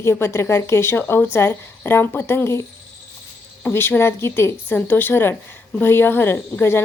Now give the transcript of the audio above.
पत्रकार केशव अवचार, राम पतंगे, विश्वनाथ गीते, संतोष हरण, भैया हरण, गजानन.